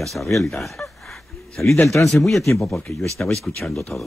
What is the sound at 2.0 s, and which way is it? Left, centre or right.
Speech, left.